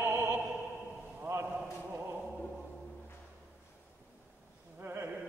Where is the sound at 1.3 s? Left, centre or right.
Right.